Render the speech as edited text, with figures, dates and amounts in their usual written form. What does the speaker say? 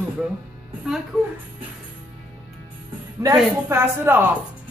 Bro. Cool. Next, we'll pass it off.